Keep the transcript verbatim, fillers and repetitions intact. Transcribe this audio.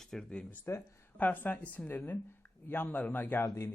Birleştirdiğimizde personel isimlerinin yanlarına geldiğini.